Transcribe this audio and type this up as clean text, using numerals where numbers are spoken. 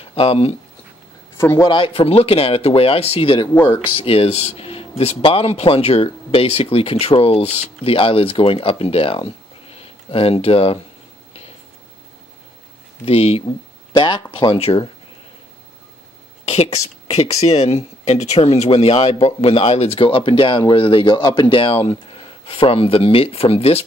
From looking at it, the way I see that it works is this bottom plunger basically controls the eyelids going up and down, and the back plunger kicks in and determines when the eyelids go up and down, whether they go up and down from this